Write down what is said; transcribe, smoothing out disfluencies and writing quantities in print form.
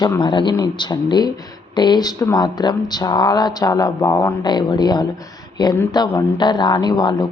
మరగనిచ్చండి. Taste మాత్రం చాలా చాలా బాగుంటాయి వడియాలు. ఎంత వంట రాని వాళ్ళు.